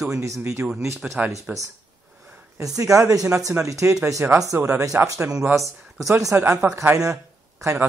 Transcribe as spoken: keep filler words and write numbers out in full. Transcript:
Du in diesem Video nicht beteiligt bist. Es ist egal, welche Nationalität, welche Rasse oder welche Abstammung du hast, du solltest halt einfach keine, kein